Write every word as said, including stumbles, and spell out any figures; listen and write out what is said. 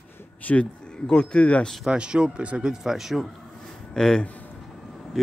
You should go to this fish shop, it's a good fish shop. Uh,